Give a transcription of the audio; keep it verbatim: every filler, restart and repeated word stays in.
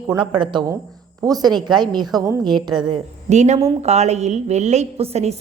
குணப்படுத்தவும் பூசணிக்காய் மிகவும் ஏற்றது. தினமும் காலையில் வெள்ளை பூசணி.